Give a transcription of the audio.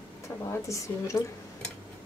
Tabağa diziyorum.